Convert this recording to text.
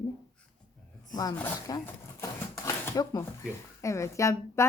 Evet. Var mı başka? Yok mu? Yok. Evet. Yani ben